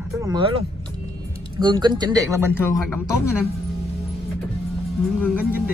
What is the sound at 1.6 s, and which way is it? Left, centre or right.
Speech, centre.